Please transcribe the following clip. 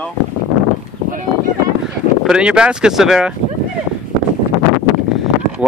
Put it in your basket, Silvera.